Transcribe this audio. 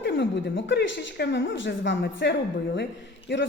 Ми будемо кришечками, ми вже з вами це робили. І